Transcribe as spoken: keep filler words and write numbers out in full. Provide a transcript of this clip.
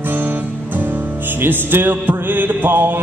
She still preyed upon.